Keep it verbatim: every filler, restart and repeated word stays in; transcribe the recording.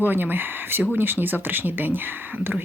В сьогоднішній і завтрашній день, дорогі.